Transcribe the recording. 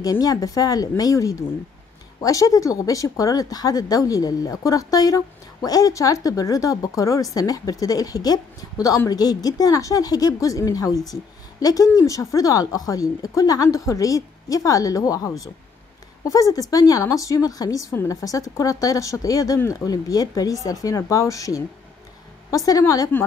الجميع بفعل ما يريدون. وأشادت الغباشي بقرار الاتحاد الدولي للكرة الطايرة، وقالت: شعرت بالرضا بقرار السماح بارتداء الحجاب، وده أمر جيد جدا عشان الحجاب جزء من هويتي، لكني مش هفرضه على الآخرين، الكل عنده حرية يفعل اللي هو عاوزه. وفازت إسبانيا على مصر يوم الخميس في منافسات الكرة الطايرة الشاطئية ضمن أولمبياد باريس 2024. والسلام عليكم.